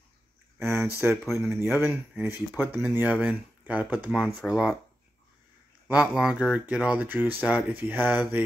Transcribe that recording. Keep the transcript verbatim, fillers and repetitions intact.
And instead of putting them in the oven, and if you put them in the oven, gotta put them on for a lot, lot longer, get all the juice out. If you have a